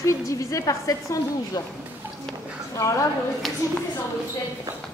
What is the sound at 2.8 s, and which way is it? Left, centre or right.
Speech, left.